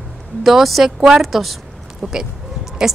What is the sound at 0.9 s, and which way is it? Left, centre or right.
Speech, centre.